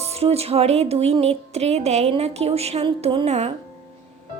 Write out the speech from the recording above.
অশ্রু ঝরে দুই নেত্রে, দেয় না কেউ সান্ত্বনা।